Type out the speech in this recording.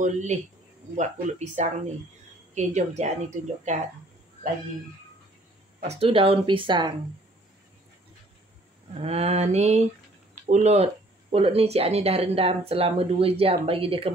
Boleh buat pulut pisang ni. Okey, jom Cik Ani tunjukkan lagi. Lepas tu daun pisang. Ha, ni pulut. Pulut ni Cik Ani dah rendam selama 2 jam bagi dia.